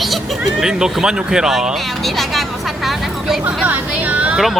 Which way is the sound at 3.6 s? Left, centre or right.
Right.